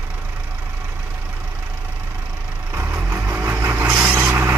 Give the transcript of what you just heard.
(no speech)